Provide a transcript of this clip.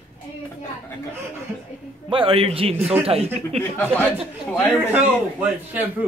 Anyways, yeah, you know what it is? I think Why are your jeans so tight? Why are my jeans What shampoo?